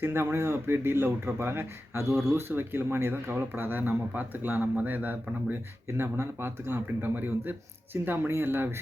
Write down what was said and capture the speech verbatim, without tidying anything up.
சிந்தாமணியும் அப்படியே டீலில் விட்டுற போகிறாங்க. அது ஒரு லூசு வக்கீலுமா, நீ எதுவும் கவலைப்படாத, நம்ம பார்த்துக்கலாம், நம்ம தான் எதாவது பண்ண முடியும், என்ன பண்ணாலும் பார்த்துக்கலாம் அப்படின்ற மாதிரி வந்து சிந்தாமணியும் எல்லா விஷயம்.